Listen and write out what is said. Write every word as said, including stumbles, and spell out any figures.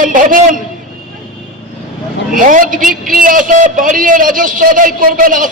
ভাবুন, মদ বিক্রির আশা বাড়িয়ে রাজস্ব আদায় করবেন।